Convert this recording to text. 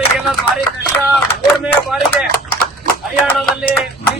ಗೆಲ್ಲೋದು ಭಾರಿ ಕಷ್ಟ. ಮೂರನೇ ಬಾರಿಗೆ ಹರಿಯಾಣದಲ್ಲಿ.